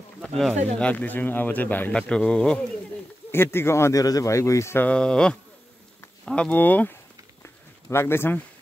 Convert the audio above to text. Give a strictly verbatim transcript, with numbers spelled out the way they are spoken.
ल हामी लाग्दैछौँ अब चाहिँ भाइ बाटो हो। यतिको अँध्यारो चाहिँ भइगएछ हो। अब लाग्दैछौँ।